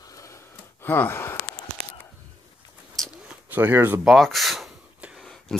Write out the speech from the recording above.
Huh. So here's the box.